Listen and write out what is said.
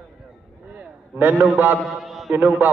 Nenungba, inungba.